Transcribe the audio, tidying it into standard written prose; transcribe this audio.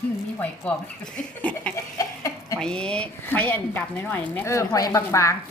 มีหอยกรอบ หอยอันกลับหน่อยๆเห็นไหม เออหอยบางๆ